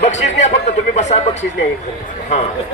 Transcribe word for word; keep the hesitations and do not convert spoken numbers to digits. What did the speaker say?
बक्षीस न्या फक्त, तुम्ही बसा, बक्षीस न्या एक जण. हा.